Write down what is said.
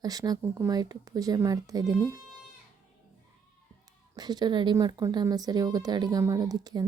ಅರಿಶಿನ ಕುಂಕುಮ ಇಟ್ಟು ಪೂಜೆ ಮಾಡ್ತಾಯಿದ್ದೀನಿ. ಫಸ್ಟು ರೆಡಿ ಮಾಡಿಕೊಂಡ್ರೆ ಆಮೇಲೆ ಸರಿ ಹೋಗುತ್ತೆ ಅಡುಗೆ ಮಾಡೋದಕ್ಕೆ.